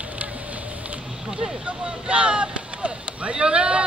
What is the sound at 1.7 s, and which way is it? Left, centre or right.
Speech, right.